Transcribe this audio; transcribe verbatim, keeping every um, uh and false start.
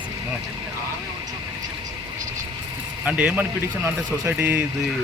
అని చెప్పి ఆమె వచ్చి పిటిషన్ ఇచ్చింది పోలీస్ స్టేషన్. అంటే ఏమని పిటిషన్? అంటే సొసైటీ ఇది.